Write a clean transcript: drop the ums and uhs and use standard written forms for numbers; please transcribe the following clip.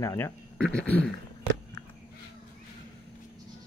Nào nhé.